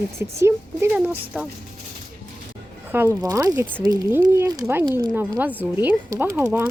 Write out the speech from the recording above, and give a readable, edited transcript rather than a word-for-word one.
37,90. Халва від своєї лінії ванільна в глазурі, вагова.